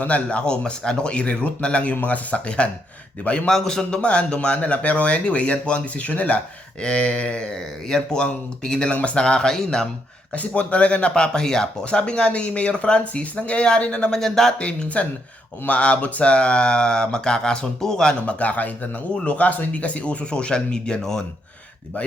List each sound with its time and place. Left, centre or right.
0.0 s speech: left
3.5 s speech: centre
4.0 s speech: left
10.3 s speech: left; by 14.5 s centre
14.6 s speech: left
18.3 s speech: left; by 21.2 s centre